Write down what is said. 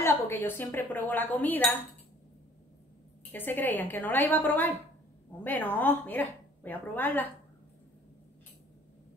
Porque yo siempre pruebo la comida. ¿Qué se creían? ¿Que no la iba a probar? Hombre, no, mira, voy a probarla.